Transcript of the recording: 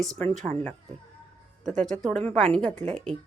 पण छान लागते. तर त्याच्यात थोडं मी पाणी घातलं आहे, एक.